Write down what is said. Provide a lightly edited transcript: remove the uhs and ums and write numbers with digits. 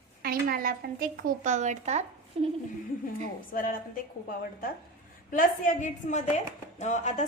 आणि मला पण ते खूप आवडतात. हो, स्वराला पण ते खूप आवडतात. प्लस या गिफ्ट्समध्ये आता.